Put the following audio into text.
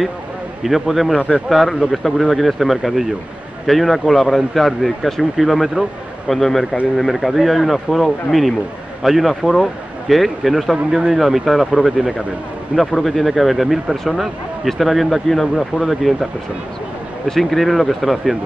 Y no podemos aceptar lo que está ocurriendo aquí en este mercadillo, que hay una cola para entrar de casi un kilómetro cuando en el mercadillo hay un aforo mínimo. Hay un aforo que no está cumpliendo ni la mitad del aforo que tiene que haber. Un aforo que tiene que haber de 1000 personas y están habiendo aquí un aforo de 500 personas. Es increíble lo que están haciendo.